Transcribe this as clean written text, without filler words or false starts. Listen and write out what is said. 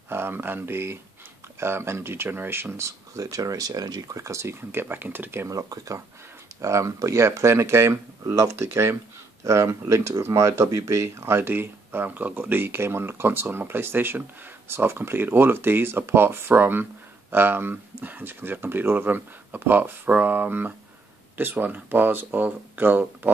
And the energy generations, because it generates your energy quicker, so you can get back into the game a lot quicker. But yeah, playing the game, love the game. Linked it with my WBID. I've got the game on the console on my PlayStation, so I've completed all of these apart from, as you can see, I've completed all of them apart from this one, Bars of Gold.